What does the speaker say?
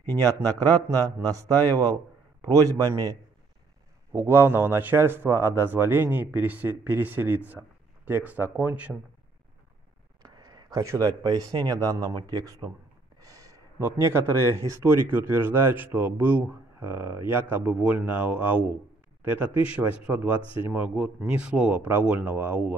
И неоднократно настаивал просьбами у главного начальства о дозволении переселиться. Текст окончен. Хочу дать пояснение данному тексту. Вот некоторые историки утверждают, что был якобы вольный аул. Это 1827 год, ни слова про вольного аула.